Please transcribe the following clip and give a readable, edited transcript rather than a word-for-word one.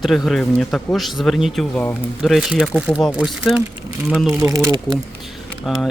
3 гривні. Також зверніть увагу. До речі, я купував ось це минулого року.